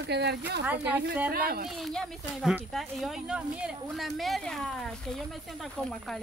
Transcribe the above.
Quedar yo, al nacer la niña, a mí se me iba a quitar. Y hoy no, mire, una media que yo me sienta como acá.